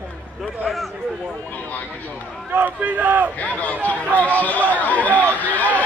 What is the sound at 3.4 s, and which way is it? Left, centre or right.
Speech, left.